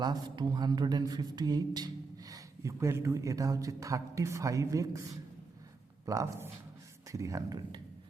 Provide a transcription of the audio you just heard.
Plus 258 equal to এটা হচ্ছে 35x plus 300।